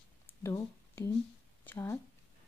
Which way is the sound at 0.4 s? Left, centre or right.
Centre.